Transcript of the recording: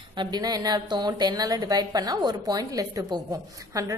அப்படின்னா என்ன அர்த்தம்? 10ஆல டிவைட் பண்ணால் ஒரு பாயிண்ட் லெஃப்ட் போகும். 100.